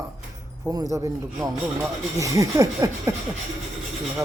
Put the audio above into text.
ผมนี่ต้องเป็นลูกน้องลุงเนาะ นี่นะครับ